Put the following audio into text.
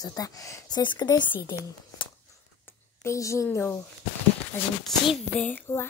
Tá? Vocês que decidem. Beijinho. A gente se vê lá.